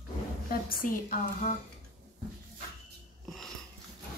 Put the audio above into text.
Pepsi, ఆహా.